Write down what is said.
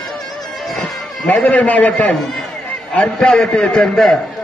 மதுரை மாவட்டம் அரிட்டாபட்டியைச் சேர்ந்த.